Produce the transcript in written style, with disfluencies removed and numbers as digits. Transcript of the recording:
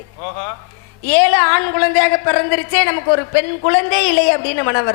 ஓஹோ. 7 ஆண் குழந்தையாக பிறந்துருச்சே, நமக்கு ஒரு பெண் குழந்தை இல்லை அப்படின்னு மன.